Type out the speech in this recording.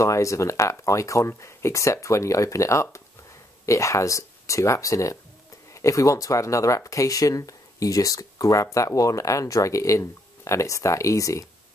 Size of an app icon, except when you open it up, it has two apps in it. If we want to add another application, you just grab that one and drag it in, and it's that easy.